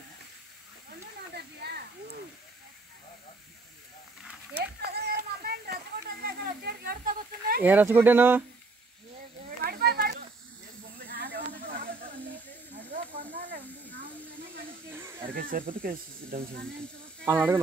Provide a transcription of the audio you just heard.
ఏ రచ్చగొట్టాను? అరకేజీ సరిపోతే కేజీ. అలా అడగను.